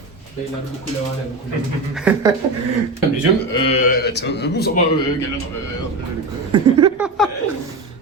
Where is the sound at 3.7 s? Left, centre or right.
Left.